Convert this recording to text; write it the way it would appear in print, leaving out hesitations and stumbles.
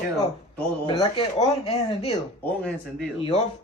Off. Todo. ¿Verdad que on es encendido? On es encendido. Y off.